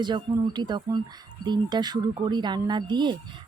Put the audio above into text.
যখন উঠি তখন দিনটা শুরু করি রান্না দিয়ে।